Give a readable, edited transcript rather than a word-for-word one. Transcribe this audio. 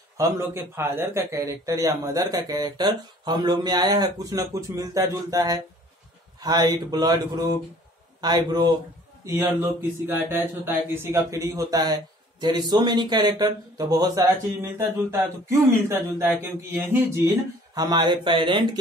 हम लोग के फादर का कैरेक्टर या मदर का कैरेक्टर हम लोग में आया है, कुछ ना कुछ मिलता जुलता है। Height, blood group, eyebrow, ear lobe किसी का अटैच होता है, किसी का फ्री होता है। There is so many character, तो बहुत सारा चीज मिलता जुलता है। तो क्यों मिलता जुलता है? क्योंकि यही जीन हमारे पेरेंट के।